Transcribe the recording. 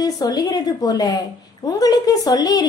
சொல்லுகிறது போல உங்களுக்கு சொல்லி.